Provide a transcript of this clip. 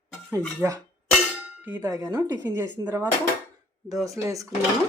అయ్యా, టీ తాగాను. టిఫిన్ చేసిన తర్వాత దోశలు వేసుకున్నాను.